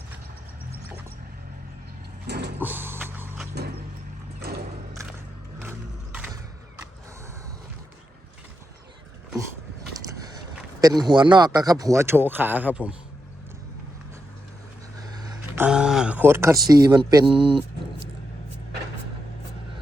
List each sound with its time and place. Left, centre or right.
2.2 s mechanisms: right
2.6 s vehicle: centre
3.5 s vehicle: right
4.4 s music: right
10.8 s speech: centre
15.1 s a sound: centre
17.1 s speech: centre